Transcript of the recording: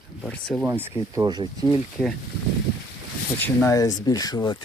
Барселонський теж тільки починає збільшувати.